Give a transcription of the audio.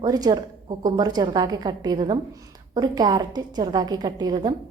ഒരു കുക്കുംബർ ചെറുതാക്കി കട്ട് ചെയ്തതും ഒരു ക്യാരറ്റ് ചെറുതാക്കി കട്ട് ചെയ്തതും.